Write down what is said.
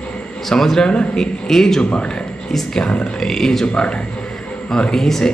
समझ रहे हो ना कि ये जो पार्ट है इसके अंदर ये जो पार्ट है और यहीं से।